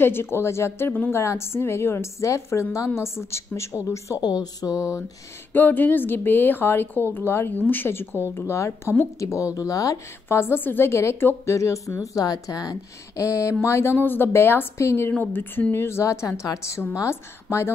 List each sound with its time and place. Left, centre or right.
0.0 s a woman's voice: left
4.2 s a sound: left
5.5 s a woman's voice: left
10.2 s a woman's voice: left